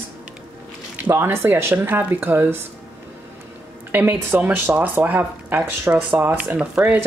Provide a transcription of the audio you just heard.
But honestly, I shouldn't have because I made so much sauce. So I have extra sauce in the fridge.